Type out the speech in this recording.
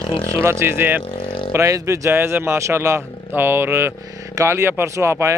खूबसूरत चीज़ें हैं, प्राइस भी जायज़ है माशाल्लाह। और कल या परसों आप आए।